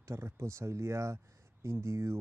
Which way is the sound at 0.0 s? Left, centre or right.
Right.